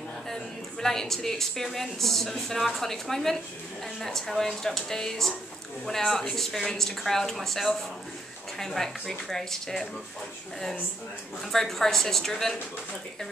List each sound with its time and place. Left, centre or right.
0.3 s a woman's voice: centre
11.5 s a woman's voice: centre